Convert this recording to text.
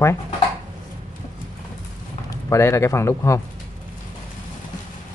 Khoát. Và đây là cái phần nút home.